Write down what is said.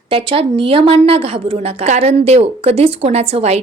त्याच्या नियमांना घाबरू नका, कारण देव कधीच कोणाचं वाईट.